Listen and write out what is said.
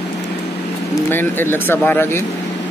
Main Alexa बाहर आ गई।